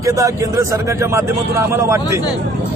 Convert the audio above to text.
शक्यता केंद्र सरकारच्या माध्यमातून आम्हाला वाटते.